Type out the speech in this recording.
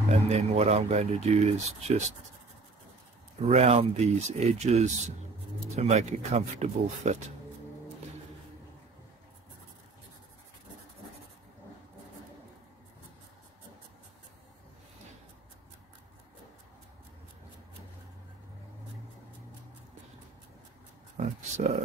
And then what I'm going to do is just round these edges to make a comfortable fit. Like so.